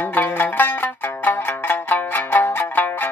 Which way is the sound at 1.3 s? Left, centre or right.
Left.